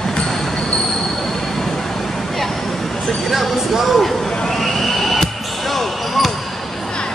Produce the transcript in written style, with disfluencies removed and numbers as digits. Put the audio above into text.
Yeah. Check it out. Let's go. Go, come on.